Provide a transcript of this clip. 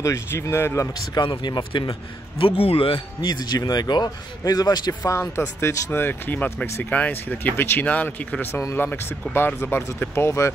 Dość dziwne, dla Meksykanów nie ma w tym w ogóle nic dziwnego. No i zobaczcie, fantastyczny klimat meksykański, takie wycinanki, które są dla Meksyku bardzo, bardzo typowe.